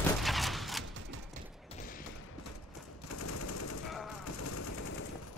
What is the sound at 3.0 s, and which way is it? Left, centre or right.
Machine gun, left.